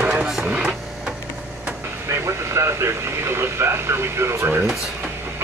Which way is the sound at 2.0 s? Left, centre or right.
Right.